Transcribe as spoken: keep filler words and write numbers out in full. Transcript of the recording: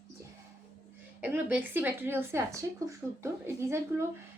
এগুলো বেক্সি ম্যাটেরিয়ালসে আছে, খুব সুন্দর এই ডিজাইনগুলো।